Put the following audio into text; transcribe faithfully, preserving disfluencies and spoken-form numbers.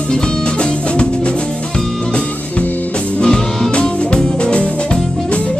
(no speech)